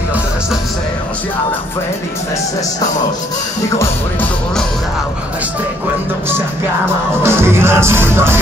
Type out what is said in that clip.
Tres deseos y ahora felices estamos. Y colorín colorado, este cuento se acaba. Y resulta.